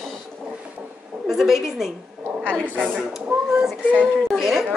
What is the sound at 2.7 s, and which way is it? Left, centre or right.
Speech, right.